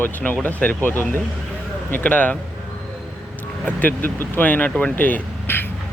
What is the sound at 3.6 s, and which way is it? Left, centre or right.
Speech, left.